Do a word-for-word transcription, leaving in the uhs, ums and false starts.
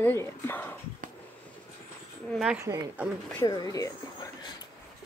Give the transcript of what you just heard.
Idiot. I'm actually, I'm a pure idiot.